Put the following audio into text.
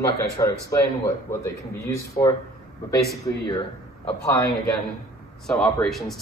I'm not going to try to explain what they can be used for, but basically you're applying, again, some operations.